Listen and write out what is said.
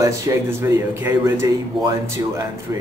Let's check this video, okay? Ready? 1, 2, and 3.